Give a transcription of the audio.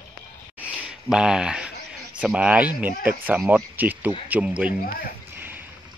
បាទសបាយមានទឹកសមុទ្រជិះទូកជុំវិញ។